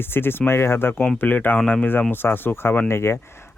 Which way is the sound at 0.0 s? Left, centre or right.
Left.